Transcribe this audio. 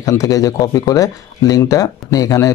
এখান থেকে যে কপি করে লিঙ্কটা আপনি এখানে